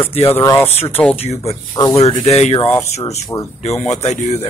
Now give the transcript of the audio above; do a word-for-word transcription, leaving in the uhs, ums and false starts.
If the other officer told you, but earlier today your officers were doing what they do. They